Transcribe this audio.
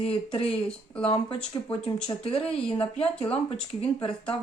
Три лампочки, потім чотири, і на п'ятій лампочці він перестав.